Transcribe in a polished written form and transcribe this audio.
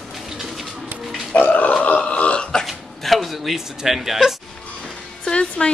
That was at least a 10, guys. So it's my